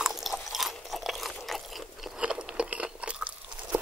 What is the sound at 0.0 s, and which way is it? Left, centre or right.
Chewing, centre.